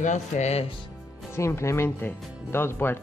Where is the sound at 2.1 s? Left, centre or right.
Left.